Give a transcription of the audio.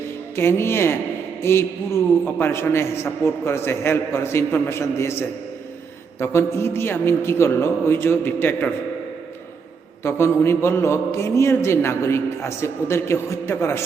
Kenya এই পুরো অপারেশনে সাপোর্ট করেছে, হেল্প করেছে, ইনফরমেশন দিয়েছে। তখন ইদি আমিন কি করলো, ওই যে ডিকটেটর, তখন উনি বলল কেনিয়ার যে নাগরিক আছে ওদেরকে হত্যা করা।